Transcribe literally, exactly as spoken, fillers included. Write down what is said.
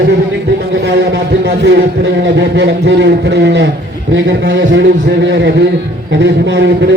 Winning team അംഗമായ Martin Mathew ഉൾപ്പെടെയുള്ള, ജോപോൾ അഞ്ചേരി ഉൾപ്പെടെയുള്ള, പ്രിയങ്കരനായ സോളി സേവിയർ, അജയ് അജയ് കുമാർ ഉൾപ്പെടെ.